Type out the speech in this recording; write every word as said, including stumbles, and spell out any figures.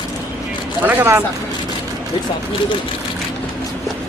मला का मॅम? एक साथ में दे दो.